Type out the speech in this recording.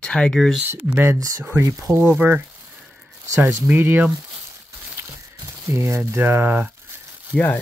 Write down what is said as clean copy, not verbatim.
Tigers men's hoodie pullover, size medium. And yeah,